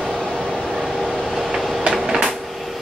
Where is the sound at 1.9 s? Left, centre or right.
Centre.